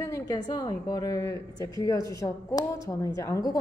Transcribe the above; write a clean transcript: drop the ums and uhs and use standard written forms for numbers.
대표님께서 이거를 이제 빌려주셨고 저는 이제 안국원.